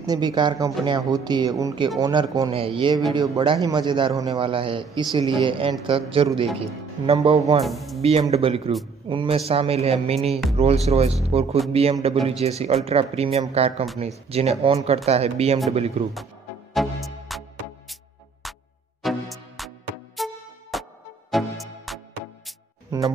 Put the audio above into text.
जितनी भी कार कंपनियां होती है उनके ओनर कौन है, ये वीडियो बड़ा ही मज़ेदार होने वाला है, इसलिए एंड तक जरूर देखिए। Number 1, BMW group. उनमें शामिल है मिनी, रोल्स रॉयस और खुद BMW जैसी ultra premium car company जिन्हें ओन करता है BMW group.